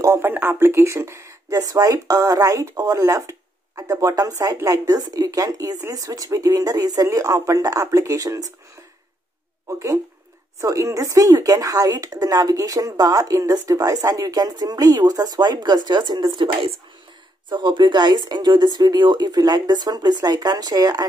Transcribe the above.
Open application. Just swipe right or left at the bottom side like this. You can easily switch between the recently opened applications. Okay, so in this way you can hide the navigation bar in this device and you can simply use the swipe gestures in this device. So hope you guys enjoy this video. If you like this one, please like and share. And